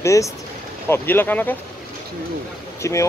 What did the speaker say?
Best. Xo'p, yili qanaqa? 2010.